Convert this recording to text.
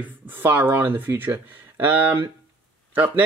Far on in the future. Up next.